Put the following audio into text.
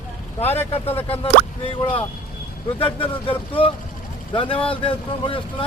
కార్యకర్తలకందరికీ కూడా కృతజ్ఞతలు తెలుపుతూ ధన్యవాదాలు తెలుపుతూ ముగిస్తున్నా.